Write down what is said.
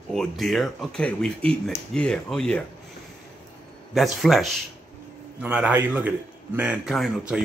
Or deer. Okay, we've eaten it. Yeah, oh yeah. That's flesh. No matter how you look at it. Mankind will tell you.